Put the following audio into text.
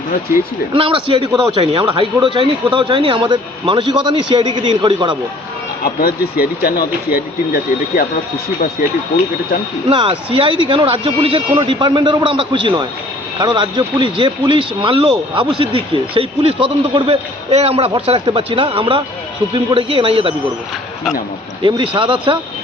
আপনারা চেয়েছিলেন? না, আমরা সিআইডি কোথাও চাইনি, আমরা হাইকোর্টও চাইনি, কোথাও চাইনি। আমাদের মানসিকতা নিয়ে সিআইডিকে দিয়ে ইনকোয়ারি করাবো। আপনারা যে সিআইডি চান না, অত সিআইডি টিম যাচ্ছে, এটা কি আপনারা খুশি বা সিআইডি করুক এটা চান কি? না, সিআইডি কেন, রাজ্য পুলিশের কোনো ডিপার্টমেন্টের উপর আমরা খুশি নয়। কারণ রাজ্য পুলিশ, যে পুলিশ মারলো আবু সিদ্দিককে, সেই পুলিশ তদন্ত করবে, এ আমরা ভরসা রাখতে পারছি না। আমরা সুপ্রিম কোর্টে গিয়ে এনআইএ দাবি করবো। কি নাম আপনার? এমডি শাহাদাত শাহ।